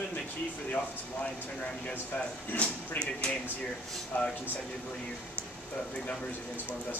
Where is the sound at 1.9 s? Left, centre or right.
Left.